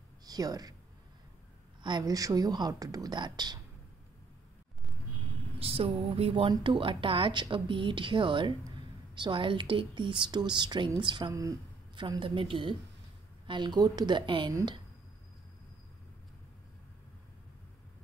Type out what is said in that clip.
here. I will show you how to do that. So we want to attach a bead here. So I'll take these two strings from the middle. I'll go to the end.